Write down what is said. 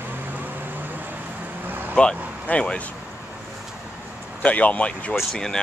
But anyways, thought y'all might enjoy seeing that.